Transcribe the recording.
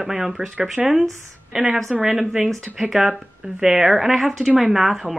My own prescriptions, and I have some random things to pick up there, and I have to do my math homework.